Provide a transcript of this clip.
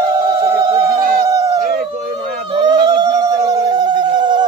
এই মায়া ধরো না।